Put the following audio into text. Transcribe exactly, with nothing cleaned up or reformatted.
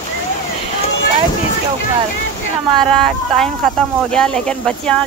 Side इसके ऊपर। हमारा टाइम ख़त्म हो गया, लेकिन बच्चियाँ।